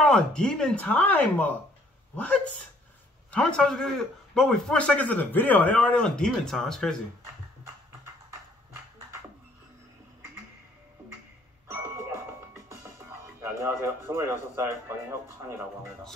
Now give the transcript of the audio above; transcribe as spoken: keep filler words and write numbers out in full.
On demon time. What? How many times? We bro, we four seconds of the video. They already on demon time. That's crazy. 네, 안녕하세요. 스물여섯 살 권혁찬이라고 합니다.